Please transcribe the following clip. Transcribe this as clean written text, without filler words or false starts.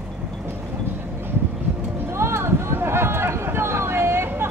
Non, non, non, dis donc, eh.